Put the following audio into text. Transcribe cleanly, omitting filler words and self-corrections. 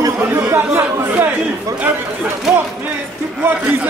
You got nothing to say. Everything. Walk, man. Keep walking.